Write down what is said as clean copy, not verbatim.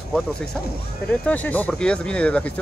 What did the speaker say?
4 o 6 años. Pero entonces... No, porque ya viene de la gestión.